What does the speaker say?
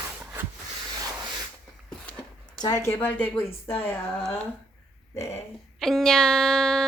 잘 개발되고 있어요. 네. 안녕.